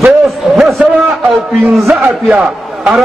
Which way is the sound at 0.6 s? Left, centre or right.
Centre.